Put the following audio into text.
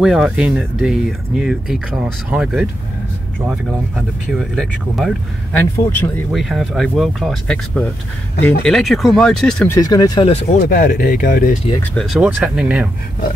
We are in the new E-Class hybrid, driving along under pure electrical mode, and fortunately we have a world-class expert in electrical mode systems who's going to tell us all about it. There you go, there's the expert. So what's happening now?